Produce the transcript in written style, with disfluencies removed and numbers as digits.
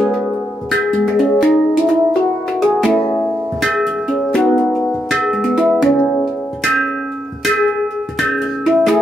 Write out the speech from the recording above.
(no speech)